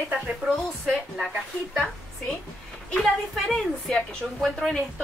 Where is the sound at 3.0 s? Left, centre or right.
Centre.